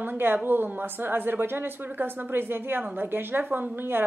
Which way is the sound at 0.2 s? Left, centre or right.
Right.